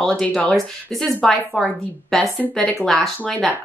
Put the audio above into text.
Holiday Dollars. This is by far the best synthetic lash line that